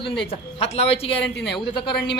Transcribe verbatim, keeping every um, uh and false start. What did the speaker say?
बदलून द्यायचा. हात लावायची गॅरंटी नाही. उद्या तर करंटनी.